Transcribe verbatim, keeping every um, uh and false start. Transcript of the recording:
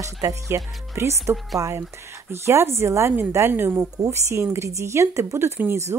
Тофье. Приступаем. Я взяла миндальную муку, все ингредиенты будут внизу.